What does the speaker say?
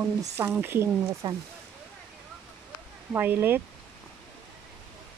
ซังคิงว่าซั่น ไวเล็ก